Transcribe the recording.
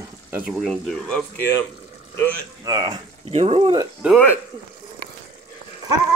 That's what we're gonna do. Love cam. Do it. You can ruin it. Do it.